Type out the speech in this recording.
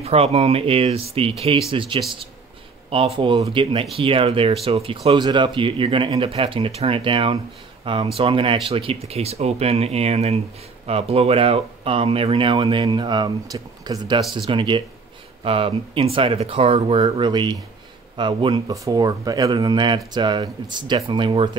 Problem is the case is just awful of getting that heat out of there, so if you close it up, you're going to end up having to turn it down. So I'm going to actually keep the case open and then blow it out every now and then because the dust is going to get inside of the card where it really wouldn't before. But other than that, it's definitely worth it.